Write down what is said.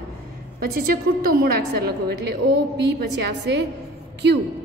પછી છે ખૂટતો મૂળાક્ષર લખવો, એટલે ઓ પી પછી આવશે ક્યુ.